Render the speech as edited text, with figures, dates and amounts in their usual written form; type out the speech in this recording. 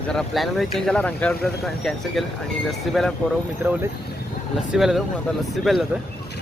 जरा प्लॅनमध्ये चेंज झाला, रंकाळ्यावर प्लॅन कॅन्सल केलं आणि लस्सी प्यायला पोरं मित्र बोलले लस्सी प्यायला जाऊ, म्हणून आता लस्सी प्यायला जातोय.